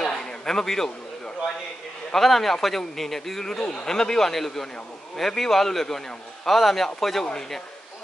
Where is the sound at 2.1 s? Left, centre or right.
Centre.